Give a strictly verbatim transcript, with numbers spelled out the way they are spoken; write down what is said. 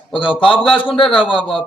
ఒక కాపు కాసుకుంటే.